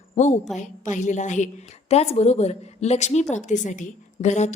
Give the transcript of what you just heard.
व उपाय पाहिलेला आहे. त्याचबरोबर लक्ष्मी प्राप्तीसाठी घरातून.